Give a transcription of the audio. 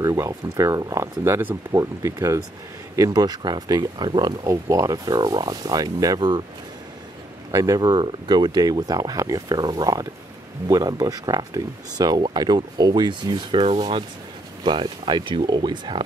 Very well from ferro rods, and that is important because in bushcrafting I run a lot of ferro rods. I never go a day without having a ferro rod when I'm bushcrafting. So I don't always use ferro rods, but I do always have